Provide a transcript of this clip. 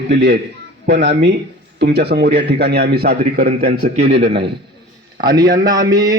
घेतलेली आहेत, पण आम्ही तुमच्यासमोर या ठिकाणी आम्ही सादरीकरण त्यांचं केलेलं नाही आणि यांना आम्ही.